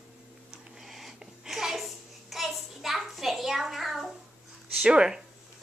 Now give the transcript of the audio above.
Can I see that video now? Sure.